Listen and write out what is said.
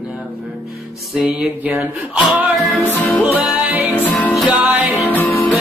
Never see again. Arms, legs, cut.